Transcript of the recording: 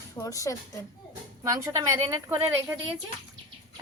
সর্ষের তেল। মাংসটা ম্যারিনেট করে রেখে দিয়েছি।